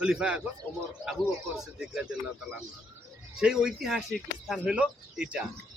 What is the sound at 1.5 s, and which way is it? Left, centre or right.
Speech, centre.